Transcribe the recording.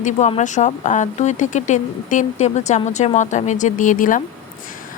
দিব আমরা সব। 2 থেকে 3 টেবিল চামচের মতো আমি যে দিয়ে দিলাম।